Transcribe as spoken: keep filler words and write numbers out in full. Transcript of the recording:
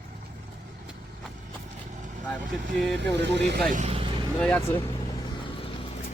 रायबाशेटची favourite उडी आहे न याचं.